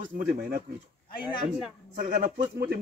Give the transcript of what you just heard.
Postmortem haina kuitwa. Haina. Saka kana postmortem.